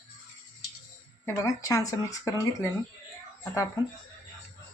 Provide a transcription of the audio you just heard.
हे बघा, छानसं मिक्स करून घेतलं मी. आता आपण.